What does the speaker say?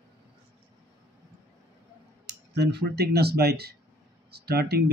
Then full thickness bite starting.